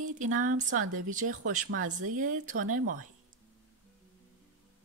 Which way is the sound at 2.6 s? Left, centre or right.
Right.